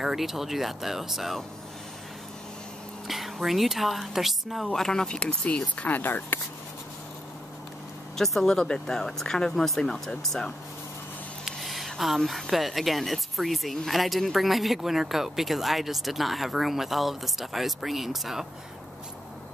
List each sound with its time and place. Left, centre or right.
0.0 s speech: centre
3.1 s speech: centre
4.7 s speech: centre; by 6.2 s left
8.2 s speech: centre
11.4 s a sound: centre
12.3 s speech: centre